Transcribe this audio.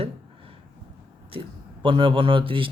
15 15 30।